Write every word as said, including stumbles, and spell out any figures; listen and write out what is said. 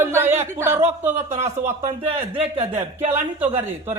এক কুটা রক্ত যত আছে অত্যান দে দেখে দেব কেলানি তো গাড়ি তোর।